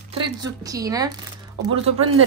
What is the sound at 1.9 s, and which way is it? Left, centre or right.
Speech, right.